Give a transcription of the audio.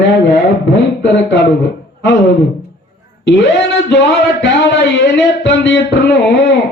ಮನ್ಯಾಗ ಭಯಂಕರ ಕಾಡುದು. ಹೌದು ಹೌದು. ಏನ ಜ್ವಾಳ ಕಾಳ ಏನೇ ತಂದು ಇಟ್ರು.